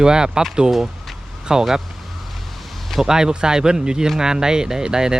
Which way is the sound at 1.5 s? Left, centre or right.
Right.